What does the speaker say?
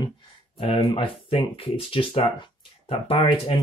I think it's just that Barritt